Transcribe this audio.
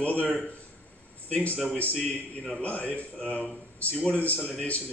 Other things that we see in our life, seawater desalination.